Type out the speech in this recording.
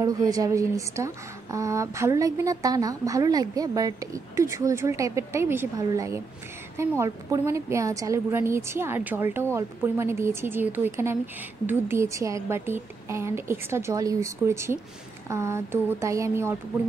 হয়ে যাবে জিনিসটা। ভালো লাগবে না তা না, ভালো লাগবে, বাট একটু ঝোল ঝোল টাইপেরটাই বেশি ভালো লাগে। তাই আমি অল্প পরিমাণে চালের গুঁড়া নিয়েছি আর জলটাও অল্প পরিমাণে দিয়েছি, যেহেতু এখানে আমি দুধ দিয়েছি এক বাটি অ্যান্ড এক্সট্রা জল ইউজ করেছি, তো তাই আমি অল্প পরিমাণে।